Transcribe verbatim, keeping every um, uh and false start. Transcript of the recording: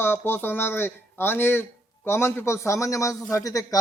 पोहोचवणार आहे आणि कॉमन पीपल, सामान्य माणसासाठी ते.